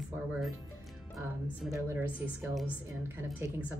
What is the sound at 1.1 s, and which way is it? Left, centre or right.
Speech, centre.